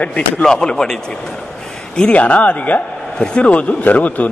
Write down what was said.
కట్టి లోపల పడేసేస్తారు. ఇది అనాదిగా ప్రతిరోజు జరుగుతూ.